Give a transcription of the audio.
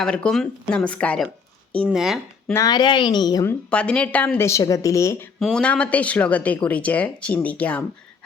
എല്ലാവർക്കും നമസ്കാരം. ഇന്ന് നാരായണീയം 18-ാം ദശകത്തിലെ മൂന്നാമത്തെ ശ്ലോകത്തെക്കുറിച്ച് ചിന്തിക്കാം.